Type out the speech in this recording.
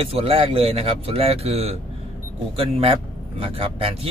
ส่วนแรกเลยนะครับ ส่วนแรกคือ Google Map นะครับแผนที่